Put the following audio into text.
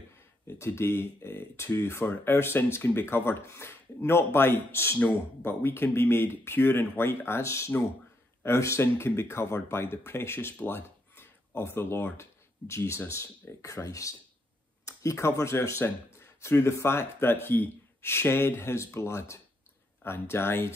today too, for our sins can be covered not by snow, but we can be made pure and white as snow. Our sin can be covered by the precious blood of the Lord Jesus Christ. He covers our sin through the fact that he shed his blood and died.